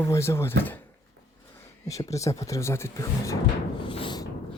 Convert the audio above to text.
Пробуй заводити. І ще прицепа треба взяти відпихнути.